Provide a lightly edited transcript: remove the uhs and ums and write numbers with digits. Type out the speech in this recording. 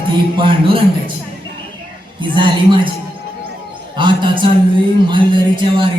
ती पांडुरंगाची, ती झाली माझी. आता चाललोय मल्हारीच्या वारी.